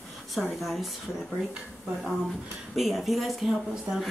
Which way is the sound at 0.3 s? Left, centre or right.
Centre.